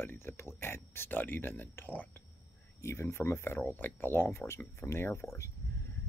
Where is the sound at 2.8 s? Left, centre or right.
Left.